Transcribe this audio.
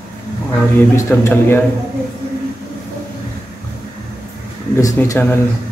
और ये भी इस टाइम चल गया है। Disney channel.